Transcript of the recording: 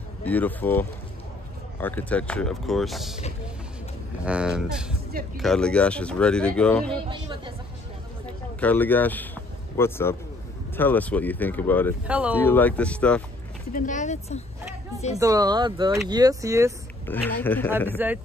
Beautiful architecture, of course. And Karlygash is ready to go. Karlygash, what's up? Tell us what you think about it. Hello. Do you like this stuff? Тебе нравится здесь? Да, yes. Обязательно.